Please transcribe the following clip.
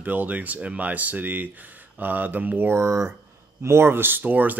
Buildings in my city, the more of the stores.